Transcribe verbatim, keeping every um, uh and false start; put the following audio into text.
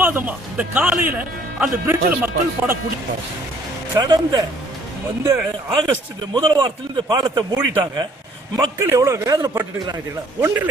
மாதமா இந்த காலையில அந்த பிரிட்ஜில் மக்கள் படக்கூடிய கடந்த இந்த ஆகஸ்ட் முதல் வாரத்திலிருந்து பாலத்தை மூடிட்டாங்க. மக்கள் எவ்வளவு வேதனைப்பட்டு இருக்கிறாங்க தெரியுங்களா? ஒண்ணு.